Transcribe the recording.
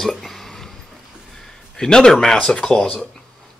Another massive closet.